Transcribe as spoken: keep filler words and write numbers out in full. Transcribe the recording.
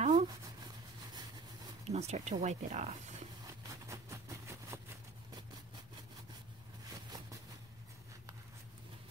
And I'll start to wipe it off.